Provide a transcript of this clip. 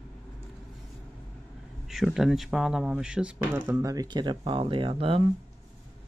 Şuradan hiç bağlamamışız. Buradan da bir kere bağlayalım.